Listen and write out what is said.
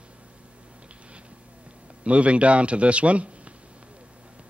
Moving down to this one.